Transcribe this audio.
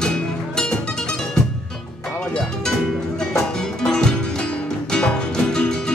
Vamos allá.